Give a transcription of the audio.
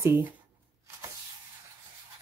See.